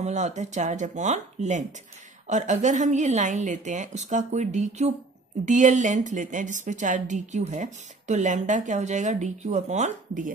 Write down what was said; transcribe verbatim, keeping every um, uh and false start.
Formula होता है charge upon length. और अगर हम ये लाइन लेते हैं, उसका कोई D Q D L length लेते हैं जिसपे charge D Q है, तो लैम्डा क्या हो जाएगा? D Q upon D L.